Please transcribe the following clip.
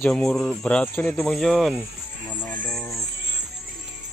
Jamur beracun itu Bang John. Monodo.